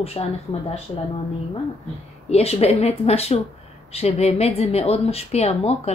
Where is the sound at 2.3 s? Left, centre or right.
Left.